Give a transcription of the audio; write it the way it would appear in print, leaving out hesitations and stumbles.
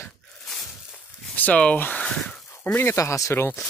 So, we're meeting at the hospital.